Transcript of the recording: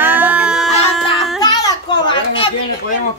Atascada con aquel. ¿Quién le podemos